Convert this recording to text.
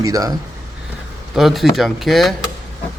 떨어뜨리지 않게.